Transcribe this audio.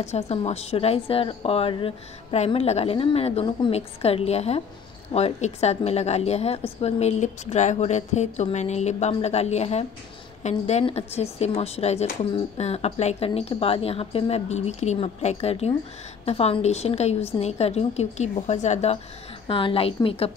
अच्छा सा मॉइस्चराइज़र और प्राइमर लगा लेना। मैंने दोनों को मिक्स कर लिया है और एक साथ में लगा लिया है। उसके बाद मेरे लिप्स ड्राई हो रहे थे तो मैंने लिप बाम लगा लिया है। एंड then अच्छे से मॉइस्चराइज़र को अप्लाई करने के बाद यहाँ पे मैं BB cream apply कर रही हूँ। मैं फाउंडेशन का यूज़ नहीं कर रही हूँ क्योंकि बहुत ज़्यादा लाइट मेकअप।